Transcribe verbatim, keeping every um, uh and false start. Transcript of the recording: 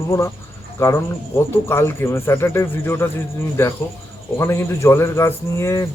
না, কারণ গতকালকে মানে স্যাটারডে ভিডিওটা যদি তুমি দেখো, ওখানে কিন্তু জলের গাছ নিয়ে।